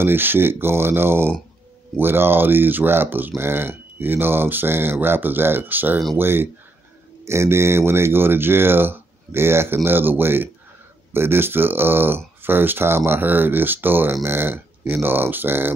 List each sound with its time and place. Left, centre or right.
0.0 s speech: right